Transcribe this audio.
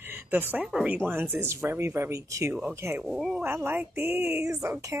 The flowery ones is very, very cute. Okay. Oh, I like these. Okay.